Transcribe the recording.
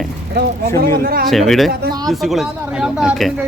ശരി, വീട്? UC college. Okay.